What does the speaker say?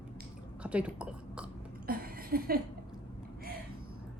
갑자기 또.